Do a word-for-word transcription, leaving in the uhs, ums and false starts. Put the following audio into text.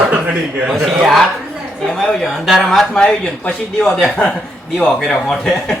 પછી હાથ એમાં આવ્યું છે, અંધારામાં હાથમાં આવી ગયો ને પછી દીવો દે દીવો કર્યો મોઢે.